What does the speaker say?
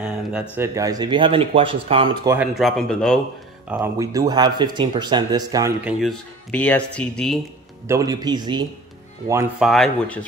And that's it, guys. If you have any questions, comments, go ahead and drop them below. We do have 15% discount. You can use BSTD WPZ 15, which is